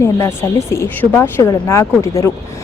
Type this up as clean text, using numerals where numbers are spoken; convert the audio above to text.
ಸಲ್ಲಿಸಿ ಶುಭಾಶಯಗಳನ್ನು ಕೋರಿದರು.